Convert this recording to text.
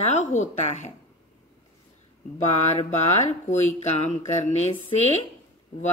होता है। बार बार कोई काम करने से।